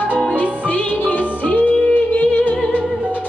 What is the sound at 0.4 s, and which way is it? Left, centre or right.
Music, left.